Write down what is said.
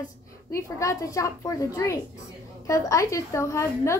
We forgot to shop for the drinks. Because I just don't have nothing.